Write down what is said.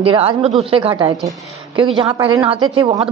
आज हम लोग दूसरे घाट आए थे, क्योंकि जहाँ पहले नहाते थे वहाँ।